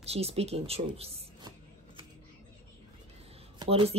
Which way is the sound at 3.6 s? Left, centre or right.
Right.